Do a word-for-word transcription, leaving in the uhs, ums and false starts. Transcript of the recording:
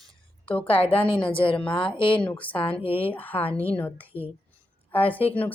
તો કાયદાની નજરમાં એ નુકસાન એ હાનિ નથી. આર્થિક.